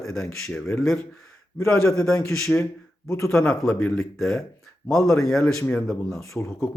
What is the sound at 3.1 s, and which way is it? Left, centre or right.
Speech, left.